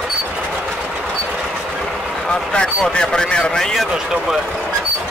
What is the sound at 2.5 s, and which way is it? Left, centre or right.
Speech, centre.